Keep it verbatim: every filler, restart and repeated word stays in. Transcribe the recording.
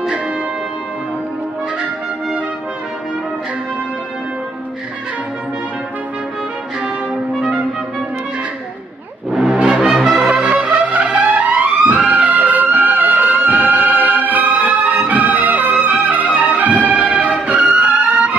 (no speech)